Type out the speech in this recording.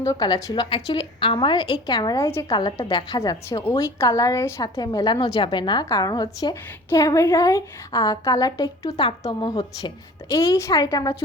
সুন্দর কালার ছিল। অ্যাকচুয়ালি আমার এই ক্যামেরায় যে কালারটা দেখা যাচ্ছে ওই কালারের সাথে মেলানো যাবে না, কারণ হচ্ছে ক্যামেরায় কালারটা একটু তারতম্য হচ্ছে। তো এই শাড়িটা আমরা